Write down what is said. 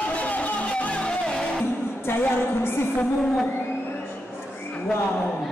Tayari kumsifu Mungu. Wow.